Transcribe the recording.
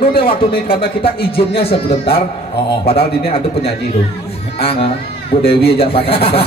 Deh waktu ini karena kita izinnya sebentar. Oh. Padahal ini ada penyanyi tuh. Nah, Bu Dewi aja Pak.